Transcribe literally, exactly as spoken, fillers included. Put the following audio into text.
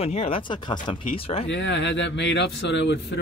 In here, that's a custom piece, right? Yeah, I had that made up so that it would fit.